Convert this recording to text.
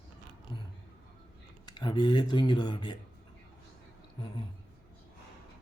அப்படியே தூங்கிடுவாங்க அப்படியே. ம்.